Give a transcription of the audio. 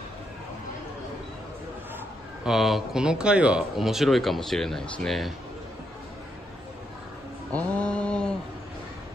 ああ、この回は面白いかもしれないですね。ああ。